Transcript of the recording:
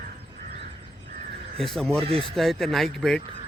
हे समोर दिसतंय ते नाईक बेट.